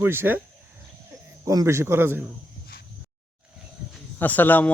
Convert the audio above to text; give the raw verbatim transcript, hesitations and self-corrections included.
পয়সা কম বেশি করা যাইব। আসসালামু।